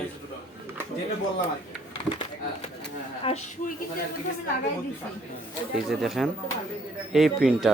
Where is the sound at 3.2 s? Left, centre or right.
Left.